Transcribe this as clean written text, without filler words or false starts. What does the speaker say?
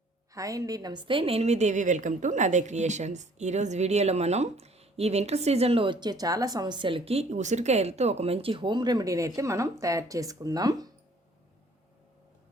Hi అండి, నమస్తే. నేను మీ దేవి. Welcome to నాదే క్రియేషన్స్. ఈరోజు వీడియోలో మనం ఈ వింటర్ సీజన్లో వచ్చే చాలా సమస్యలకి ఉసిరికాయలతో ఒక మంచి హోమ్ రెమెడీని అయితే మనం తయారు చేసుకుందాం.